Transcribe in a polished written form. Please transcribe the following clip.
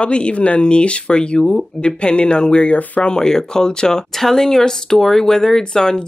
Probably even a niche for you, depending on where you're from or your culture. Telling your story, whether it's on